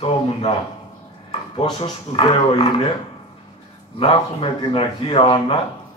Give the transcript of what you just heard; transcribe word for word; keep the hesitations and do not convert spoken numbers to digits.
Σκεφτόμουν πόσο σπουδαίο είναι να έχουμε την Αγία Άννα.